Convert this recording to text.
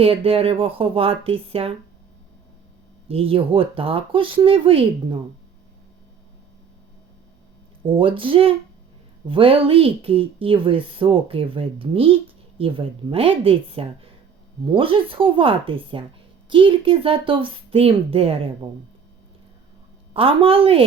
Дерево ховатися. І його також не видно. Отже, великий і високий ведмідь і ведмедиця можуть сховатися тільки за товстим деревом. А мале